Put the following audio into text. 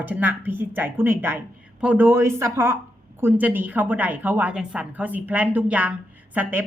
ชนะพิชิตใจคุณให้ได้ เพราะโดยเฉพาะคุณจะหนีเขาบ่ได้ เขาว่าจั่งซั้น เขาสิแพลนทุกอย่าง สเต็ป